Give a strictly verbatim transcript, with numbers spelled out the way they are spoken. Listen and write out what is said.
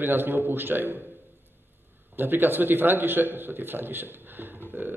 Nás neopúšťajú. Napríklad svätý František, svätý František,